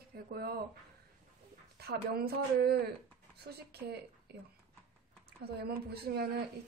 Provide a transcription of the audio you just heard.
되고요. 다 명사를 수식해요. 그래서 예문 보시면은.